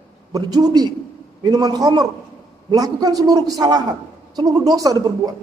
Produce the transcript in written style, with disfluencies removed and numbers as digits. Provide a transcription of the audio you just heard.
Berjudi, minuman khamr, melakukan seluruh kesalahan, seluruh dosa diperbuat.